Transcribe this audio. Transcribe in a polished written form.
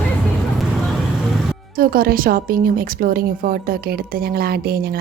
so കുറേ ഷോപ്പിങ്ങും എക്സ്പ്ലോറിങ്ങും photo ഒക്കെ എടുത്ത് ഞങ്ങൾ ആ ഡേ ഞങ്ങൾ